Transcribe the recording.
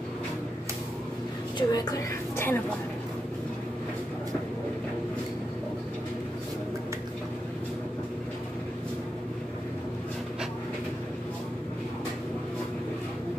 Do regular 10 of them.